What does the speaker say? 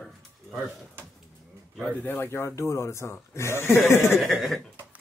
Perfect. Y'all did that like y'all do it all the time.